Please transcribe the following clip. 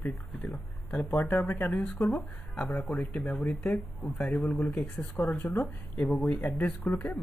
Print করে দিল। তাহলে পয়েন্টার আমরা কেন ইউজ করব? আমরা কোনো একটি মেমোরিতে ভ্যারিয়েবলগুলোকে অ্যাক্সেস করার জন্য এবং ওই অ্যাড্রেসগুলোকে।